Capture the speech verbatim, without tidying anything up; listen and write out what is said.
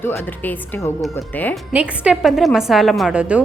ಅದ್ರ ಟೇಸ್ಟೇ ಹೋಗೋಗುತ್ತೆ. Next step ಅಂದರೆ ಮಸಾಲ ಮಾಡೋದು.